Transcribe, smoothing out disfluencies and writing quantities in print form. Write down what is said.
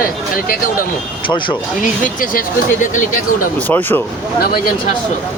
খালি টাকা উঠামো। 600। ইলিশ বেচছে শেষ করছে, এটা খালি টাকা উঠামো। 600। না ভাইজান, 700।